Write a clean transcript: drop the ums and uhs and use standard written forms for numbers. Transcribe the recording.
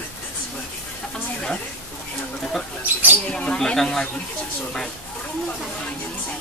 Ketemu nggak? Lipat ke belakang lagi, naik.